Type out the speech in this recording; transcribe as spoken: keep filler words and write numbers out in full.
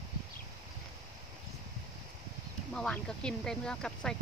เมื่อวานก็กินแต่เนื้อกับไส้